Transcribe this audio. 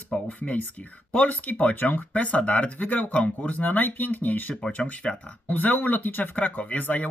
Zespołów miejskich. Polski pociąg PESA Dart wygrał konkurs na najpiękniejszy pociąg świata. Muzeum Lotnicze w Krakowie zajęło